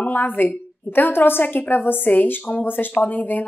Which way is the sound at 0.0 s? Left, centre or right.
Left.